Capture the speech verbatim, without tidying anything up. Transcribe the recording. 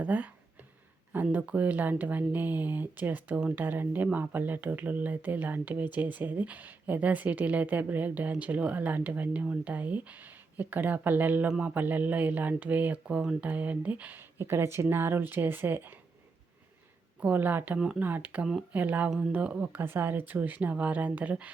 కదా, అందుకు ఇలాంటివన్నీ చేస్తూ ఉంటారండి. మా పల్లెటూర్లలో అయితే ఇలాంటివి చేసేది. ఏదో సిటీలో అయితే బ్రేక్ డ్యాన్సులు అలాంటివన్నీ ఉంటాయి. ఇక్కడ పల్లెల్లో, మా పల్లెల్లో ఇలాంటివి ఎక్కువ ఉంటాయండి. ఇక్కడ చిన్నారులు చేసే కోలాటము, నాటకము ఎలా ఉందో ఒక్కసారి చూసిన వారందరూ.